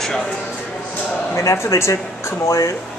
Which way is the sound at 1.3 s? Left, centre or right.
Left.